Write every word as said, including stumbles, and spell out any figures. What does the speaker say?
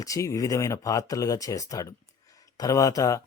వివిధమైన పాత్రలుగా చేస్తాడు. తర్వాత.